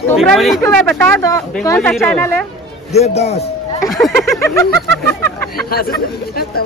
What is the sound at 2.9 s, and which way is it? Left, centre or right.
Speech, left.